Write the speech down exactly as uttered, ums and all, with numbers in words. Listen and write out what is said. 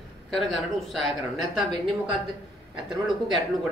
කරගන්නට උත්සාහ කරන්න. නැත්තම් වෙන්නේ මොකද්ද? ඇත්තටම ලොකු ගැටලු.